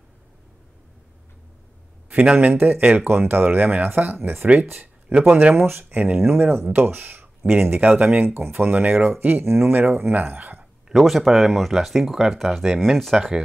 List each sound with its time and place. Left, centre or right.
2.0 s speech: right
4.2 s speech: right
11.0 s speech: centre